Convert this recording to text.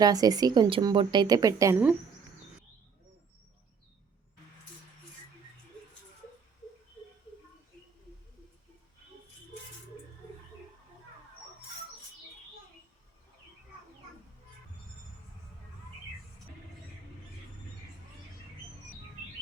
రాసేసి కొంచెం బొట్టు అయితే పెట్టాను.